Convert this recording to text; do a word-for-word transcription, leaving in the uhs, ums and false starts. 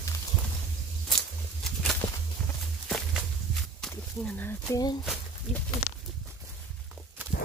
Titingnan natin.